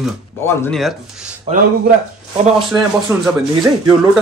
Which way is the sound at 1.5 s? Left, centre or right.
Right.